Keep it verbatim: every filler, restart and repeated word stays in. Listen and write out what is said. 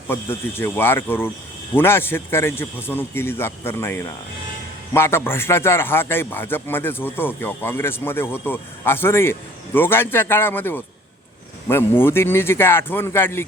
पद्धतीचे वार करून पुन्हा शेतकऱ्यांची फसवणूक केली जात तर नाही ना? मग आता भ्रष्टाचार हा काही भाजपमध्येच होतो किंवा काँग्रेसमध्ये होतो असं नाही आहे, दोघांच्या काळामध्ये होतो. मग मोदींनी जी काय आठवण काढली.